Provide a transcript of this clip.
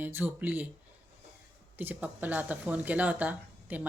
झोपली आहे. तिच्या पप्पाला आता फोन केला होता ते.